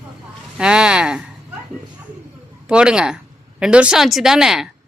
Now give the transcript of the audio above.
ஆ போடுங்க. 2 வருஷம் ஆச்சு தானே?